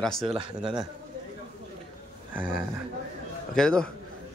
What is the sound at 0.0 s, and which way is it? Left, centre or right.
Speech, centre.